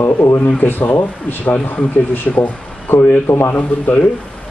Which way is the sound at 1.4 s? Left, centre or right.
Left.